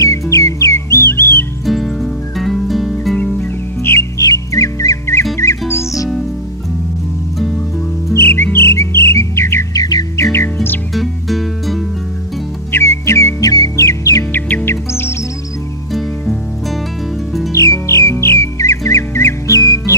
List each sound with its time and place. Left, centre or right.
0.0 s music: left
1.7 s music: centre
3.3 s music: left
4.2 s music: left
8.1 s music: left
9.8 s music: left
10.1 s music: left
11.0 s music: centre
12.7 s music: left
13.4 s music: left
13.8 s music: left
14.3 s music: left
17.5 s squawk: left